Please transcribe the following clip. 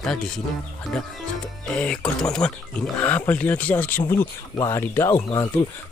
Di sini ada satu ekor teman-teman. Ini apa dia lagi sembunyi? Wadidaw, mantul.